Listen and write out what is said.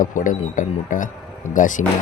પડે મોટા મોટા અગાસીમાં.